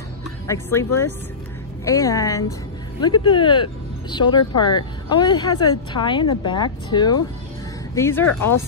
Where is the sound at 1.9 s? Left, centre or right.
Centre.